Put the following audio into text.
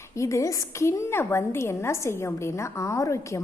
இது ஸ்கின்னை வந்து என்ன செய்யும் அப்படின்னா ஆரோக்கியம்.